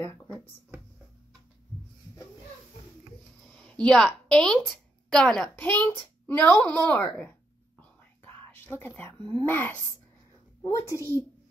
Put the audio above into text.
Backwards. Ya ain't gonna paint no more. Oh my gosh, look at that mess. What did he